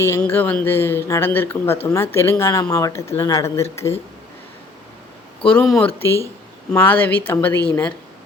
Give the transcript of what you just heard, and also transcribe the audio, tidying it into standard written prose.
எங்கே வந்து நடந்திருக்குன்னு பார்த்தோம்னா தெலுங்கானா மாவட்டத்தில் நடந்திருக்கு. குருமூர்த்தி மாதவி தம்பதியினர்.